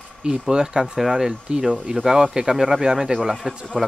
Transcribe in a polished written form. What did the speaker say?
Y puedes cancelar el tiro. Y lo que hago es que cambio rápidamente con la flecha, con la